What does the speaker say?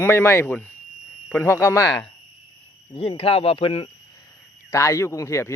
ใหม่ๆพุ่น เพิ่นฮอกก็มา ยินข่าวว่าเพิ่น ตายอยู่กรุงเทพ